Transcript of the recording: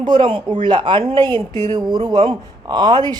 பின்புறம் உள்ள அன்னையின் திருவுருவம் ஆதி.